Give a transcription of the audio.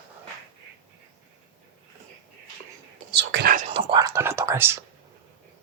Sukin natin tong kwarto na to, guys.